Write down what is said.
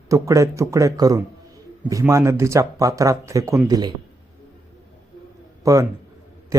तुकडे तुकडे करून भीमा नदीच्या पात्रात फेकून दिले. पण.